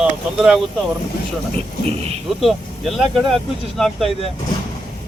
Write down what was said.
ತೊಂದರೆ ಆಗುತ್ತೋ ಅವರನ್ನು ಬಿಡಿಸೋಣ. ಇವತ್ತು ಎಲ್ಲ ಕಡೆ ಅಕ್ವಿಸಿಷನ್ ಆಗ್ತಾ ಇದೆ.